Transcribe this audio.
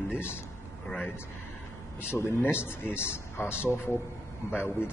This, right? So the next is our sulfur by weight.